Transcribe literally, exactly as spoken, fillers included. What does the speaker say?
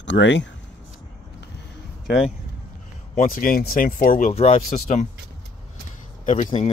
Gray. Okay. Once again, same four-wheel drive system. Everything.